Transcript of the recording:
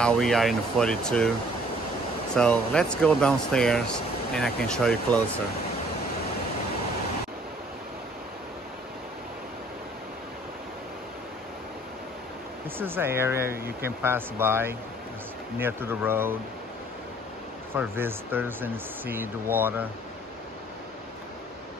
Now we are in 42. So let's go downstairs and I can show you closer. This is an area you can pass by, it's near to the road for visitors and see the water.